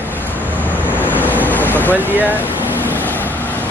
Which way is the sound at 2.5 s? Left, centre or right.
Right.